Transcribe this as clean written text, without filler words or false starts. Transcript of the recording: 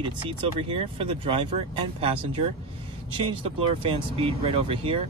Heated seats over here for the driver and passenger. Change the blower fan speed right over here.